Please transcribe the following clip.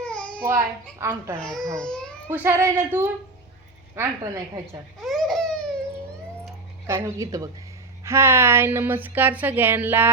काय अंगठा नाही खाऊ? हुशार आहे ना तू, अंगठा नाही खायचा. काय हो गीत बघ. हाय, नमस्कार सगळ्यांना.